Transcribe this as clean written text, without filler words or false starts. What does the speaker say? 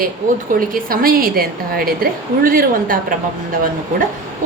ಓದ್ಕೊಳ್ಳಿಕ್ಕೆ ಸಮಯ ಇದೆ ಅಂತ ಹೇಳಿದರೆ ಉಳಿದಿರುವಂತಹ ಪ್ರಬಂಧವನ್ನು ಕೂಡ.